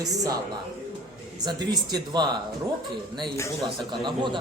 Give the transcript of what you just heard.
Писала. За 202 роки в неї була така нагода.